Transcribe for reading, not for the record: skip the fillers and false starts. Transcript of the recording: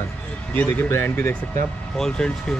ये देखिए ब्रांड भी देख सकते हैं आप, ऑल सेंट्स के।